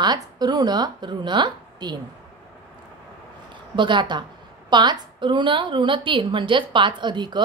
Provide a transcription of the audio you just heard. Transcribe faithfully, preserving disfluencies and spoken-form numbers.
ऋण ऋण तीन. बघा आता पाच ऋण ऋण तीन म्हणजेच पाच अधिक.